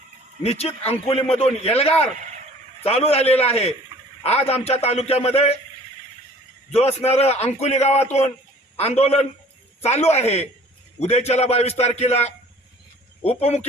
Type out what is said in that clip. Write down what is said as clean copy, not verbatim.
निश्चित अंकोलीमधून एल्गार चालू झालेला आहे. आज आमच्या तालुक्यामध्ये जो असणारं अंकोली गावातून आंदोलन चालू आहे. उद्याच्याला 22 तारखेला उपमुख्य.